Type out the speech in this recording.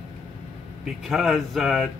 Because